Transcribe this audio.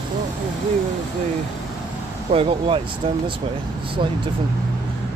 Well, I got lights down this way, slightly different.